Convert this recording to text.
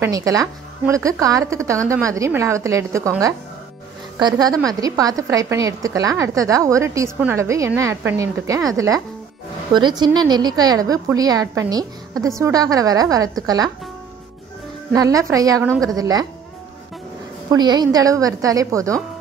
பண்ணிக்கலாம். உங்களுக்கு காரத்துக்கு தகுந்த மாதிரி மிளகாவத்தல் எடுத்துக்கோங்க. கருகாத மாதிரி பார்த்து ஃப்ரை பண்ணி எடுத்துக்கலாம். அடுத்ததாக 1 டீஸ்பூன் அளவு எண்ணெய் ஆட் பண்ணிட்டுருக்கேன். அதில் ஒரு சின்ன நெல்லிக்காய் அளவு புளியை ஆட் பண்ணி அது சூடாகிற வர வறுத்துக்கலாம். நல்லா ஃப்ரை ஆகணுங்கிறது இல்லை, புளியை இந்த அளவு வறுத்தாலே போதும்.